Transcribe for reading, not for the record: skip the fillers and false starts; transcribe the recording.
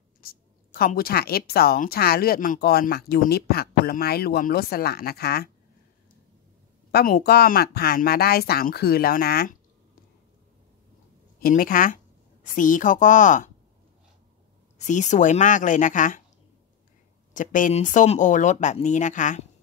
คอมบูชา F2 ชาเลือดมังกรหมักยูนิปผักผลไม้รวมรสสละนะคะ ป้าหมูก็หมักผ่านมาได้3 คืนแล้วนะ เห็นไหมคะ สีเขาก็ สีสวยมากเลยนะคะ จะเป็นส้มโอรสแบบนี้นะคะ